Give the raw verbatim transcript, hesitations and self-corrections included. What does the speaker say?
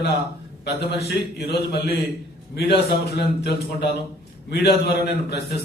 పెద్ద మనిషి ఈ రోజు మళ్ళీ మీడియా సమక్షంలో నేను తెలుసుకుంటాను, మీడియా ద్వారా నేను ప్రశ్నిస్తాను.